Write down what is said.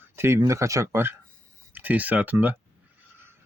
Teybimde kaçak var. Tesisatımda.